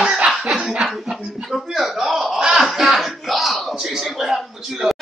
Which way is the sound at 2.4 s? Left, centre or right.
Centre.